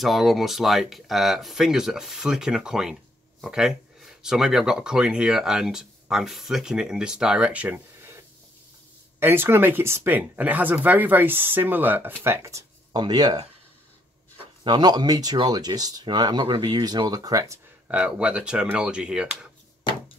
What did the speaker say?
Are almost like fingers that are flicking a coin, okay? So maybe I've got a coin here and I'm flicking it in this direction, and it's going to make it spin, and it has a very, very similar effect on the air. Now, I'm not a meteorologist, right? I'm not going to be using all the correct weather terminology here.